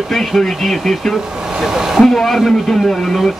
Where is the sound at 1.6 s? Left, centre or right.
Centre.